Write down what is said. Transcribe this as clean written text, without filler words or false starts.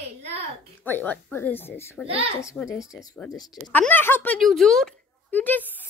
Look. Wait, what? What is this? What is this? What is this? What is this? I'm not helping you, dude. You just.